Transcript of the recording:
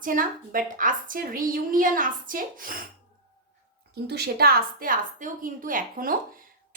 না, বাট আসছে, রিইউনিয়ন আসছে, কিন্তু সেটা আসতে আসতেও কিন্তু এখনও।